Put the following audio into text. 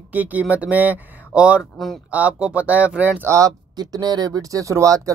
की कीमत में। और आपको पता है फ्रेंड्स, आप कितने रेबिट से शुरुआत कर।